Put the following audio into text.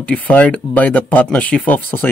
Notified by the partnership of society.